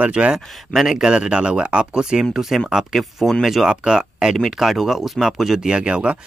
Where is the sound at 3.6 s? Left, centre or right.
Centre.